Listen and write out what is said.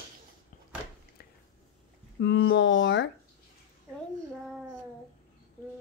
More.